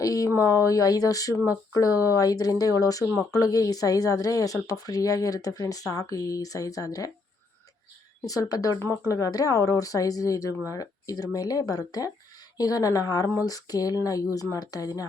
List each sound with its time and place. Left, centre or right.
0.0 s a sound: left
0.3 s speech: left
8.2 s speech: left